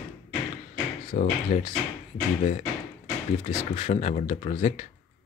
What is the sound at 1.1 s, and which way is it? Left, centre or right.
Speech, left.